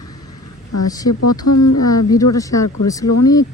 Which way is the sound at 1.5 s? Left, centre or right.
Left.